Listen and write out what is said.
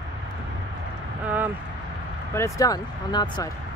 But it's done on that side.